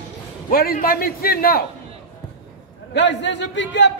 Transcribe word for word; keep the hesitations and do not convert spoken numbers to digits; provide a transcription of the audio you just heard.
Where is my midfield now? Guys, there's a big gap.